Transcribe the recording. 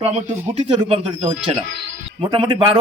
টমেটোর গুটিতে রূপান্তরিত হচ্ছে না। মোটামুটি 12।